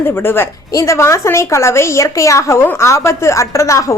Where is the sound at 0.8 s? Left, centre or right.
Left.